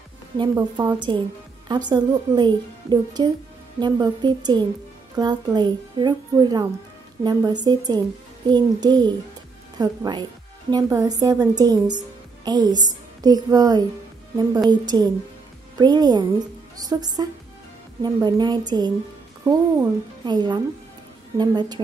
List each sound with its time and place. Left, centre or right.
0.4 s a child's voice: centre